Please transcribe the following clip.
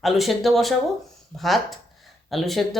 আলু সেদ্ধ বসাবো, ভাত আলু সেদ্ধ।